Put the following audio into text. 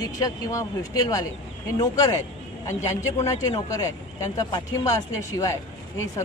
अधीक्षक किंवा हॉस्टेलवाले हे नोकर आहेत आणि ज्यांचे कोणाचे नोकर आहेत त्यांचा पाठिंबा असल्याशिवाय हे सर्व.